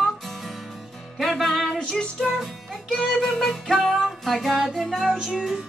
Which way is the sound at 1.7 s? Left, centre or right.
Centre.